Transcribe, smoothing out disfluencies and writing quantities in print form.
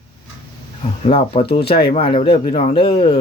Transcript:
ลาวประตูชัยมาแล้วเด้อพี่น้องเด้อ